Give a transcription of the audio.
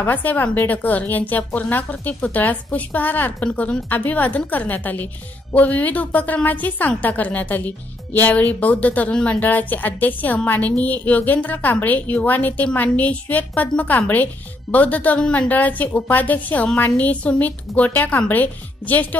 बाबासाहेब आंबेडकर यांच्या पूर्णाकृती पुतळ्यास पुष्पहार अर्पण करून अभिवादन करण्यात आले व विविध उपक्रमाची सांगता करण्यात आली. यावेळी बौद्ध तरुण मंडळाचे अध्यक्ष माननीय योगेंद्र कांबळे, युवा नेते माननीय श्वेत पद्म कांबळे, बौद्ध तरुण मंडळाचे उपाध्यक्ष माननीय सुमित गोट्या कांबळे, ज्येष्ठ.